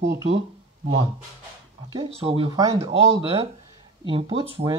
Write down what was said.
Equal to 1. Okay, so we'll find all the inputs when